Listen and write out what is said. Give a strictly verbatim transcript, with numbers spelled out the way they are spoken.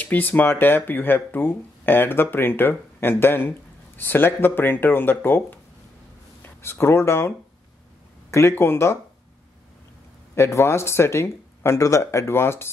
H P Smart app, you have to add the printer and then select the printer on the top. Scroll down, click on the advanced setting. Under the advanced